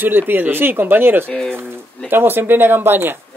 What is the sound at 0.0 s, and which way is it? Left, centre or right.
Speech, right.